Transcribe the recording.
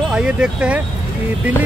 आइए देखते हैं कि दिल्ली।